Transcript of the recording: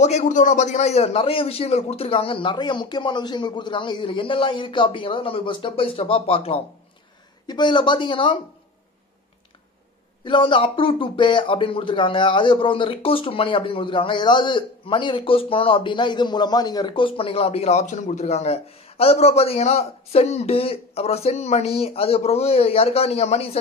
Okay கொடுத்தோம்னா பார்த்தீங்கன்னா இதில் நிறைய விஷயங்கள் கொடுத்துருக்காங்க, நிறைய முக்கியமான விஷயங்கள் கொடுத்துருக்காங்க. இதில் என்னெல்லாம் இருக்குது அப்படிங்கிறத நம்ம இப்போ ஸ்டெப் பை ஸ்டெப்பாக பார்க்கலாம். இப்போ இதில் பார்த்தீங்கன்னா இதில் வந்து approve to pay அப்படின்னு கொடுத்துருக்காங்க. அதுக்கப்புறம் வந்து ரிக்வஸ்ட் மணி அப்படின்னு கொடுத்துருக்காங்க. ஏதாவது மணி ரிக்வஸ்ட் பண்ணணும் அப்படின்னா இது மூலமாக நீங்கள் ரிக்வஸ்ட் பண்ணிக்கலாம் அப்படிங்கிற ஆப்ஷனும் கொடுத்துருக்காங்க. அதுக்கப்புறம் பார்த்தீங்கன்னா சென்டு, அப்புறம் சென்ட் மணி, அதுக்கப்புறம் யாருக்கா நீங்கள் மணி